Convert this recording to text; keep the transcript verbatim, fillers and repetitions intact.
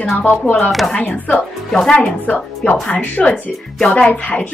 呢，包括了表盘颜色、表带颜色、表盘设计、表带材质。